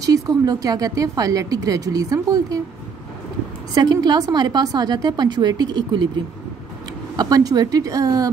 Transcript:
चीज़ को हम लोग क्या कहते हैं, फाइलेटिक ग्रेजुअलिज्म बोलते हैं। सेकंड क्लास हमारे पास आ जाता है पंचुएटिक इक्विलिब्रियम। अब पंचुएटेड